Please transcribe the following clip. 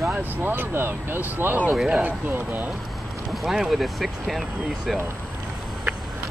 Drive slow though. Go slow. That's Oh, yeah. Kind of cool though. I'm flying it with a 610 pre-cell.